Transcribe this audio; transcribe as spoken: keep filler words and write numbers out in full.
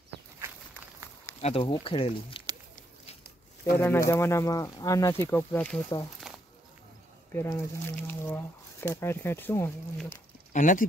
આ તો ઉખેડેલું. પહેલાના જમાનામાં આનાથી કપડાં ધોતા. પહેલાના જમાનામાં કે કાંઈ કાંઈ શું હશે અંદર? આ નથી.